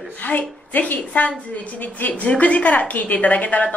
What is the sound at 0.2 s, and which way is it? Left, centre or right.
A woman's voice, left.